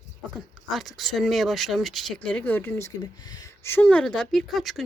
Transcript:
Bakın artık sönmeye başlamış çiçekleri gördüğünüz gibi. Şunları da birkaç gün